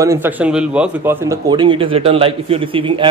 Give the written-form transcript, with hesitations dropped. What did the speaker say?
One instruction will work because in the coding it is written like if you're receiving